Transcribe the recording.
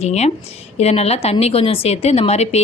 இதை நல்லா தண்ணி கொஞ்சம் சேர்த்து இந்த மாதிரி.